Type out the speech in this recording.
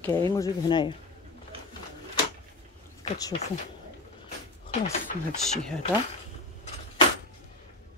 كاين موجود هنايا كتشوفوا. خلاص هذا الشيء هذا.